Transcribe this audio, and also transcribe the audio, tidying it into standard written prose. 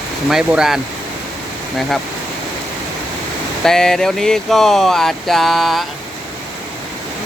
สมัยโบราณ นะครับ แต่เดี๋ยวนี้ก็อาจจะ